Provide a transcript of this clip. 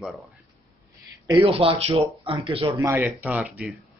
Parole. E io faccio, anche se ormai è tardi.